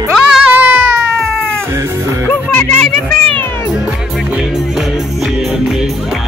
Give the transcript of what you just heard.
Oh! Guck mal, deine Fans! Interessieren mich.